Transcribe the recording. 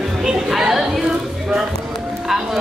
I love you. I hope.